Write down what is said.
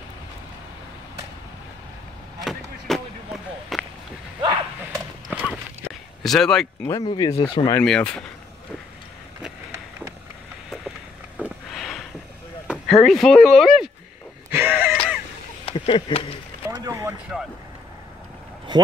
I think we should only do one bullet. Is that like, what movie does this remind me of? Herbie Fully Loaded? Only do one shot.